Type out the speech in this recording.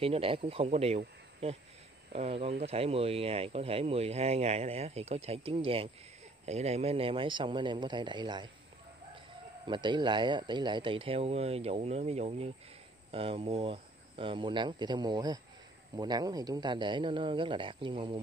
Khi nó đẻ cũng không có đều nha. Con có thể 10 ngày, có thể 12 ngày nó đẻ thì có thể trứng vàng. Thì ở đây mấy anh em ấy xong mấy anh em có thể đậy lại. Mà tỷ lệ tùy theo vụ nữa, ví dụ như mùa nắng tùy theo mùa ha. Mùa nắng thì chúng ta để nó rất là đạt, nhưng mà mùa